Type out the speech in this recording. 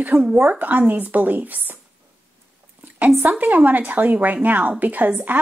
You can work on these beliefs. And something I want to tell you right now, because